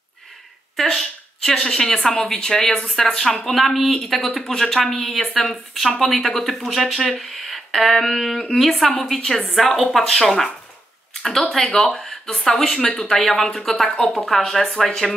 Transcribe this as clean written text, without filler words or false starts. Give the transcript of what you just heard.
Też cieszę się niesamowicie. Jezus, teraz szamponami i tego typu rzeczami jestem w szampony i tego typu rzeczy niesamowicie zaopatrzona. Do tego dostałyśmy tutaj, ja wam tylko tak o pokażę, słuchajcie,